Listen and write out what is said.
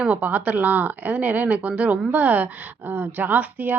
நம்ம பார்த்துடலாம். அதே நேரம் எனக்கு வந்து ரொம்ப ஜாஸ்தியாக.